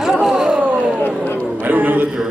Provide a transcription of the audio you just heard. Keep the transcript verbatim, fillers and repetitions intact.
I don't know that there are.